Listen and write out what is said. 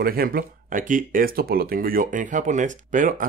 Por ejemplo, aquí esto pues lo tengo yo en japonés, pero a